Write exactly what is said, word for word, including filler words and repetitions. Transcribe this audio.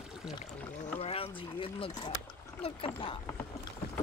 Roll around so you can look at, look at that.